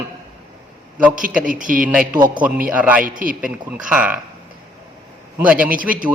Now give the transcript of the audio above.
เราคิดกันอีกทีในตัวคนมีอะไรที่เป็นคุณค่า เมื่อยังมีชีวิตอยู่